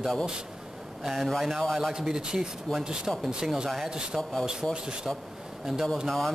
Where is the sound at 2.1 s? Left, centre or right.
Centre.